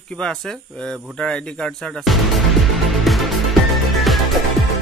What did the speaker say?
কিবা আছে? Voter ID card চাৰ্ড আছে?